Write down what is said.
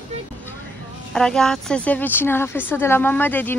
Ragazze, si avvicina la festa della mamma ed è di